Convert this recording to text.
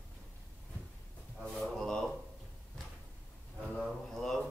Hello? Hello? Hello? Hello?